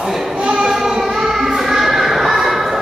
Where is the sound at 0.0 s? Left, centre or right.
Centre.